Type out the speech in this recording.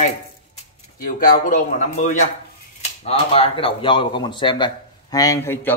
Chiều cao của đôn là 50 nha. Đó, ba cái đầu voi bà con mình xem đây. Hàng thì chuẩn.